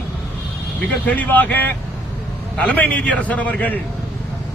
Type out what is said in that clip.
மிக தெளிவாக தலைமை நீதியரசர் அவர்கள்.